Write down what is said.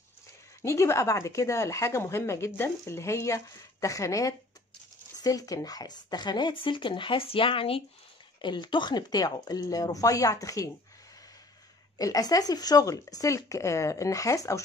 نيجي بقى بعد كده لحاجة مهمة جدا اللي هي تخانات سلك النحاس. تخانات سلك النحاس يعني التخن بتاعه، الرفيع تخين. الأساسي في شغل سلك النحاس أو.